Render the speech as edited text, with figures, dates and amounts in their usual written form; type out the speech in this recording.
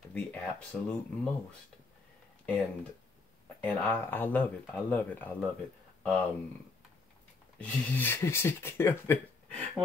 the absolute most. And I love it. I love it. I love it. She killed it.